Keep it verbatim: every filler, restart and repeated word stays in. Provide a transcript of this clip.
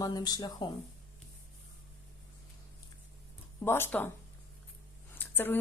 Шляхом. Башта — це.